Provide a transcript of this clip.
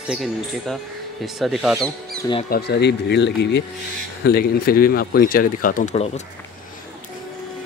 के नीचे का हिस्सा दिखाता हूँ। तो यहाँ काफ़ी सारी भीड़ लगी हुई है, लेकिन फिर भी मैं आपको नीचे आके दिखाता हूँ थोड़ा बहुत।